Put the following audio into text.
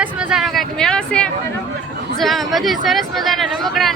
સરસ મજાનો કંઈક મેળો છે. જો આમાં બધું સરસ મજાના રમકડા.